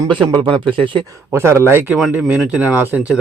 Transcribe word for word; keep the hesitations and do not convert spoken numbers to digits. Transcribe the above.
Symbol పైన press చేసి ఒకసారి లైక్ ఇవ్వండి. మీ నుంచి నేను ఆశించేది.